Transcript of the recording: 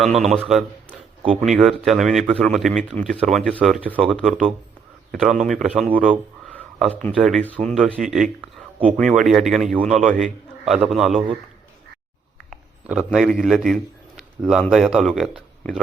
मित्रांनो नमस्कार. कोकणी घरच्या नवीन एपिसोडमध्ये मी तुमचे सर्वांचे सहर्ष स्वागत करतो. मित्रांनो, मी प्रशांत गुरव आज तुमच्यासाठी सुंदरशी एक कोकणीवाडी या ठिकाणी घेऊन आलो आहे. आज आपण आलो आहोत रत्नागिरी जिल्ह्यातील लांजा या तालुक्यात.